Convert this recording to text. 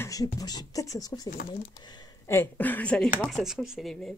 Peut-être ça se trouve, c'est les mêmes. Eh, vous allez voir, ça se trouve, c'est les mêmes.